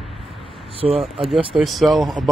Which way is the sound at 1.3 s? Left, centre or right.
Centre.